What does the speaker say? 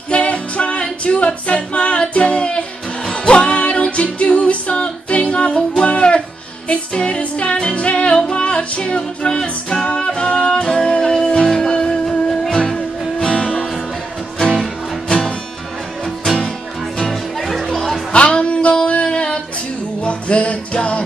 They're trying to upset my day. Why don't you do something of a worth instead of standing there while children starve on earth? I'm going out to walk the dog.